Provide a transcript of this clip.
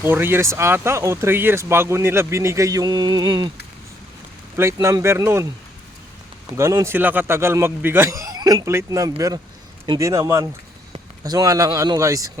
4 years ata o 3 years bago nila binigay yung plate number noon. Ganon sila katagal magbigay ng plate number. Hindi naman. Kaso nga lang ano guys,